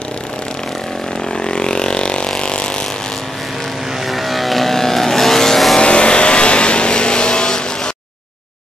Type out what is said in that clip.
(no speech)